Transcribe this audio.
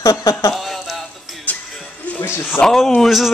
We should Oh, this is